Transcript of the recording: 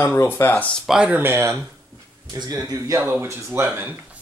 Real fast. Spider-Man is going to do yellow, which is lemon.